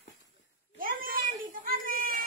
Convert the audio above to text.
Yummy! Andito kami!